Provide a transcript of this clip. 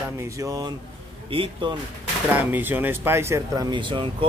Transmisión Eaton, transmisión Spicer, transmisión